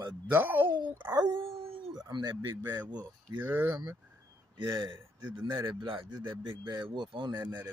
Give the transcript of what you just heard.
A dog. Oh, I'm that big bad wolf. You heard me? Yeah, this the Nutty Block. This that big bad wolf on that nutty.